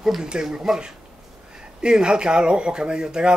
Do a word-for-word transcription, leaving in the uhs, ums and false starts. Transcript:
Ku dhintay wiil kuma dhasho, in halkaa lagu xukameeyo dagaal.